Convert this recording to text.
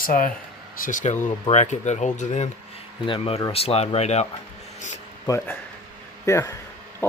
Side, it's just got a little bracket that holds it in, and that motor will slide right out. But yeah, all